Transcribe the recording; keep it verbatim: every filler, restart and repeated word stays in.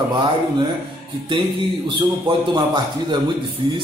Trabalho, né, que tem que, o senhor não pode tomar partido, é muito difícil.